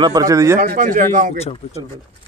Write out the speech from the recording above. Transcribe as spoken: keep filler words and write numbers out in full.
अपना परिचय दीजिए। सरपंच है गाँव के।